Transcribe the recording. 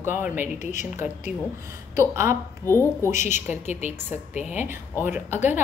और मेडिटेशन करती हूँ, तो आप वो कोशिश करके देख सकते हैं। और अगर